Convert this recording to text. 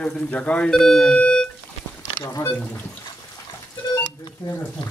उतनी जगह ही नहीं है, कहाँ देंगे, देखते हैं।